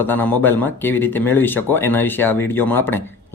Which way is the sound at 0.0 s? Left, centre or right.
Centre.